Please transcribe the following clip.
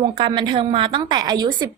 วงการบันเทิงมาตั้งแต่อายุ